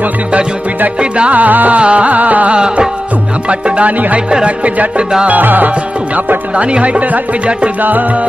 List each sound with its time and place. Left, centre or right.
1.3 s speech: right
1.8 s speech: right
2.5 s music: right
4.5 s speech: right
5.3 s music: right
6.5 s speech: right